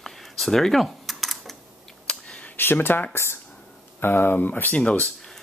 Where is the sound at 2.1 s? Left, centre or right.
Centre.